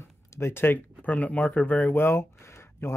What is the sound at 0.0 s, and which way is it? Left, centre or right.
Speech, left.